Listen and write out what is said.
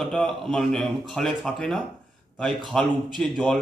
মানে খালে থাকে না, তাই খাল উপচে জল।